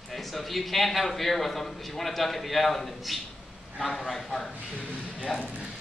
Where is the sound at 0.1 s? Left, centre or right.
Centre.